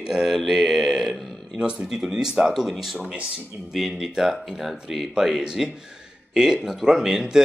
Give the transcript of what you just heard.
i nostri titoli di Stato venissero messi in vendita in altri paesi e naturalmente.